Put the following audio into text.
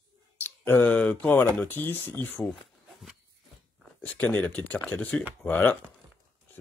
Pour avoir la notice, il faut scanner la petite carte qu'il y a dessus. Voilà.